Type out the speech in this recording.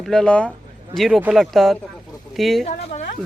आपल्याला जी रोपं लागतात ती.